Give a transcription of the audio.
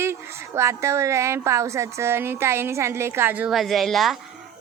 वातावरण आहे पावसाचं आणि ताईने सांगितले काजू भाजायला.